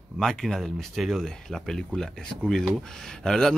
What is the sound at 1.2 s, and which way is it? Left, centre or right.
Speech, centre.